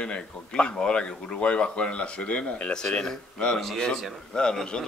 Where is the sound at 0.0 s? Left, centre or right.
Centre.